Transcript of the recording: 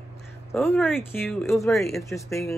So it was very cute. It was very interesting.